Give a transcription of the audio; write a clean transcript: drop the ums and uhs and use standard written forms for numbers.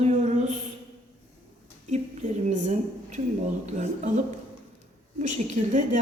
Alıyoruz. İplerimizin tüm bolluklarını alıp bu şekilde.